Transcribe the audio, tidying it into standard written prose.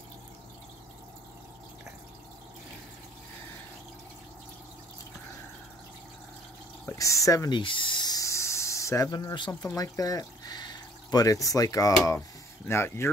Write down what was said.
Like 77 or something like that. But it's like, now you're